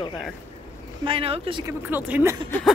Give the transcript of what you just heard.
Heel raar. Mijn ook, dus ik heb een knot in.